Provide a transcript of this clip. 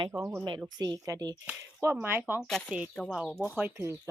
ของคุณแม่ลูกสี่ก็ดี ความหมายของเกษตรก็เว้าบ่ค่อยถูก